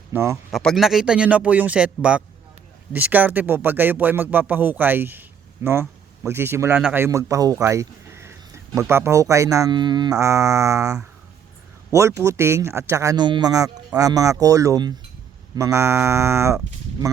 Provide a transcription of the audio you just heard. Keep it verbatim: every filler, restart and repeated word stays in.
No? Kapag nakita nyo na po yung setback, diskarte po pag kayo po ay magpapahukay, no? Magsisimula na kayo magpahukay. Magpapahukay ng ah, wall footing at saka nung mga ah, mga column, mga.